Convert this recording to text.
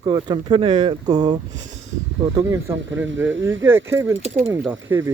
그 전편에 그 동영상 보냈는데 이게 캐빈 뚜껑입니다. 캐빈.